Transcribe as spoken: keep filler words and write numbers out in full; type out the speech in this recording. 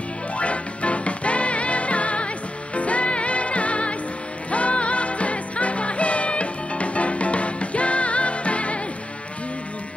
Տերն այս, սերն այս, թող ձեզ հայ պահի, կյանք մեր։